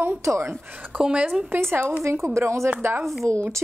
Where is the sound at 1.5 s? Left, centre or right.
Right.